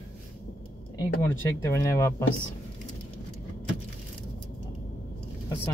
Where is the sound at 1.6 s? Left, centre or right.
Centre.